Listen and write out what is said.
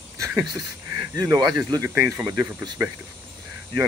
You know, I just look at things from a different perspective. You